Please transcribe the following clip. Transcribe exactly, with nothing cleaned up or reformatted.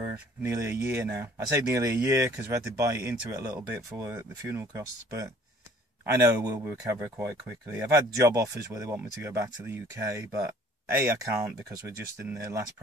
Nearly a year now. I say nearly a year because we had to buy into it a little bit for the funeral costs, but I know we'll recover quite quickly. I've had job offers where they want me to go back to the U K, but A, I can't because we're just in the last